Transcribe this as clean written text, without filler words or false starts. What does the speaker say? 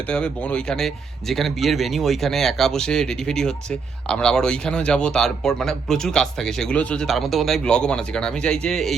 যেতে হবে। বোন ওইখানে যেখানে বিয়ের ভেনিউ ওইখানে একা বসে রেডি ফেডি হচ্ছে, আমরা আবার ওইখানেও যাবো। তারপর মানে প্রচুর কাজ থাকে, সেগুলো চলছে। তার মধ্যে মধ্যে আমি ব্লগও বানাচ্ছি, কারণ আমি চাই যে এই